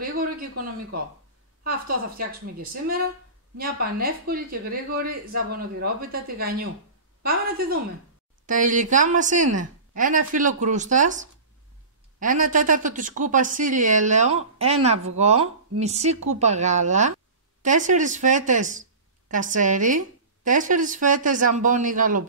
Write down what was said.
Γρήγορο και οικονομικό. Αυτό θα φτιάξουμε και σήμερα, μια πανεύκολη και γρήγορη ζαμπονοτυρόπιτα τηγανιού. Πάμε να τη δούμε. Τα υλικά μας είναι ένα φύλλο κρούστας, 1/4 της κούπας ηλιέλαιο, ένα αυγό, μισή κούπα γάλα, 4 φέτες κασέρι, 4 φέτες ζαμπόν ή.